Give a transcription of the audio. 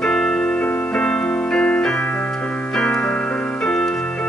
(no speech)